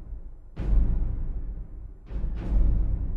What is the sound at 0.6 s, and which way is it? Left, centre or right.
Music, centre.